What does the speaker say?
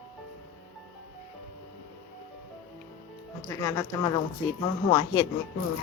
หลังจากนั้นเราจะมาลงสีตรงหัวเห็ดนิดนึง